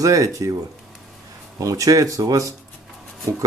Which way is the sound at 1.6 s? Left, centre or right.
Right.